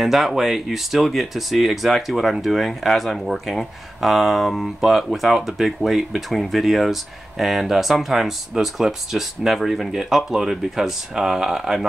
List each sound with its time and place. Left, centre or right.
0.0 s speech: centre